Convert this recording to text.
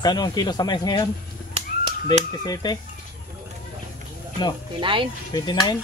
Kano ang kilo sa mais ngayon? 27? No. 29? 29?